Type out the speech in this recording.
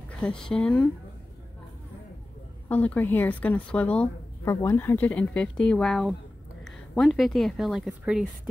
Cushion. Oh, look right here. It's gonna swivel for $150. Wow. $150 I feel like it's pretty steep.